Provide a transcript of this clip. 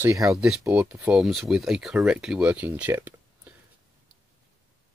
See how this board performs with a correctly working chip.